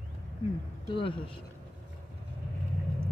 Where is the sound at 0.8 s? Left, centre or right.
Left.